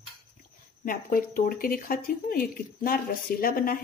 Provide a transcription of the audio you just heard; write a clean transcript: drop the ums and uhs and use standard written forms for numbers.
मैं आपको एक तोड़ के दिखाती हूँ ये कितना रसीला बना है।